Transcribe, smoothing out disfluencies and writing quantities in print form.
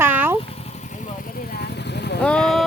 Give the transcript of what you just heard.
าว ไม่ได้ล้าง เอ